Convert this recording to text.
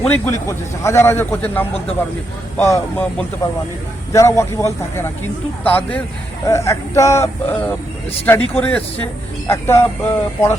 অনেকগুলি কোচ এসেছে, হাজার হাজার কোচের নাম বলতে পারবো আমি, যারা ওয়াকিবহাল থাকে না, কিন্তু তাদের একটা স্টাডি করে এসছে, একটা পড়াশোনা।